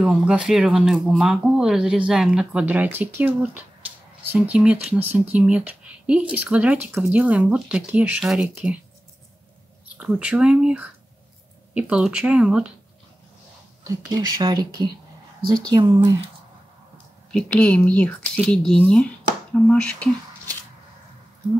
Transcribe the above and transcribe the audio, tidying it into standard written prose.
Берем гофрированную бумагу, разрезаем на квадратики, вот сантиметр на сантиметр. И из квадратиков делаем вот такие шарики. Скручиваем их и получаем вот такие шарики. Затем мы приклеим их к середине ромашки.